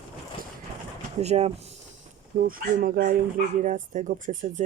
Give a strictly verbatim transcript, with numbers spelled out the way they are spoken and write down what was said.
Że już wymagają drugi raz tego przesadzenia.